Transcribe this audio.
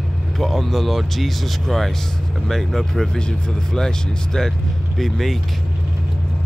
Put on the Lord Jesus Christ and make no provision for the flesh. Instead, be meek.